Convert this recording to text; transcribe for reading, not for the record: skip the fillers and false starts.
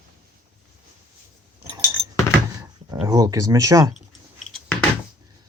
Голки з м'яча.